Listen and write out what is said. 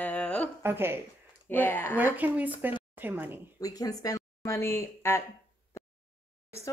Okay. Yeah. Where can we spend money? We can spend money at the store.